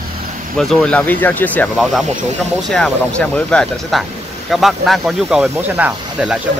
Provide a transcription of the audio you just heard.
Vừa rồi là video chia sẻ và báo giá một số các mẫu xe và dòng xe mới về tại xe tải. Các bác đang có nhu cầu về mẫu xe nào hãy để lại cho mình.